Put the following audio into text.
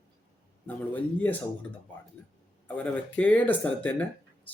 നമ്മൾ വലിയ സൗഹൃദം പാടില്ല. അവരെ വെക്കേണ്ട സ്ഥലത്ത് തന്നെ.